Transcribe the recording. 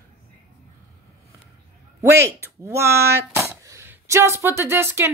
Wait, what? Just put the disc in.